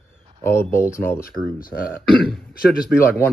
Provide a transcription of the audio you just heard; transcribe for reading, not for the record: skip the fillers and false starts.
All the bolts and all the screws. Should just be like one.